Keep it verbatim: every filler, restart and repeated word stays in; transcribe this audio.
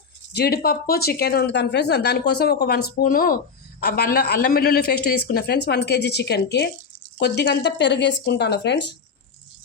జీడిపప్పు చికెన్ వండుతాను ఫ్రెండ్స్. దానికోసం ఒక వన్ స్పూను అల్లం అల్లం వెల్లుల్లి పేస్ట్ తీసుకున్నా friends. One KG చికెన్కి కొద్దిగంత పెరుగు వేసుకుంటాను ఫ్రెండ్స్.